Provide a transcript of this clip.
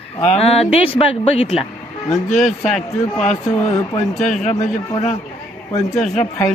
देश बघितला. म्हणजे सातवी पासून 45ला, म्हणजे पुन्हा 45ला.